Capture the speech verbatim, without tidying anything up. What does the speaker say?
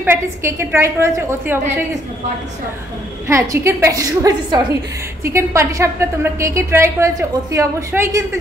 Patties কে কে try করেছে অতি অবশ্যই, হ্যাঁ চিকেন প্যাটিস বলছি, সরি, চিকেন পাটিসাপটা তোমরা কে কে ট্রাই করেছো অতি অবশ্যই কিন্তু।